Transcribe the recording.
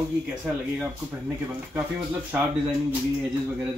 कि कैसा लगेगा आपको पहनने के बाद। काफ़ी मतलब शार्प डिजाइनिंग दी गई है, एजेस वगैरह।